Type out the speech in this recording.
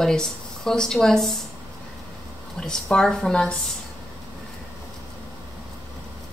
What is close to us, what is far from us.